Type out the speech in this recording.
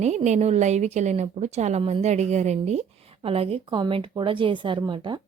నేను లైవ్కి వెళ్ళినప్పుడు చాలామంది అడిగారండి, అలాగే కామెంట్ కూడా చేశారన్నమాట.